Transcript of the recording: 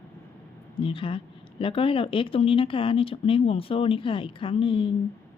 นะคะแล้วก็ให้เรา X ตรงนี้นะคะ ในห่วงโซ่นี้ค่ะ อีกครั้งหนึ่ง